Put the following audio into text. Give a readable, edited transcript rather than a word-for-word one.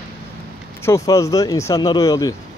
Çok fazla insanlar oyalıyor.